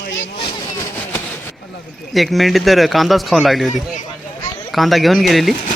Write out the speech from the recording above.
एक मेंढी तर कांदाच खाऊ लागली होती, कांदा घेऊन गेलेली.